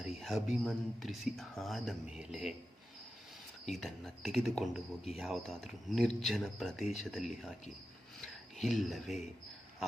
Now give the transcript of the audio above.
ಅಭಿಮಂತ್ರಿಸಿ ಆದ ಮೇಲೆ ಇದನ್ನು ತೆಗೆದುಕೊಂಡು ಹೋಗಿ ಯಾವುದಾದ್ರೂ ನಿರ್ಜನ ಪ್ರದೇಶದಲ್ಲಿ ಹಾಕಿ, ಇಲ್ಲವೇ.